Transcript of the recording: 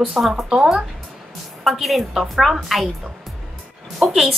Gustuhan ko tong pangkilay na to from Aido. Okay,